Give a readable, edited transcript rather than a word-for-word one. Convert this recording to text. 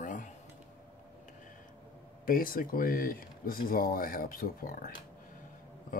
Basically, this is all I have so far.